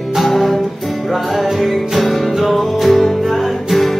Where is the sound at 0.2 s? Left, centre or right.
Centre.